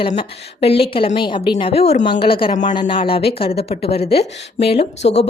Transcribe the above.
வெள்ளிக்கிழமை அப்படின்னாவே ஒரு மங்களகரமான நாளாகவே கருதப்பட்டு வருது. மேலும் சுக